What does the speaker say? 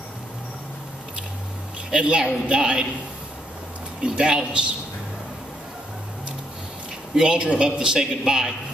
Ed Lowry died in Dallas. We all drove up to say goodbye.